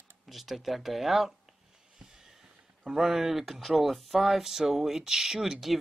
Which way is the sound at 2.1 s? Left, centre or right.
Centre.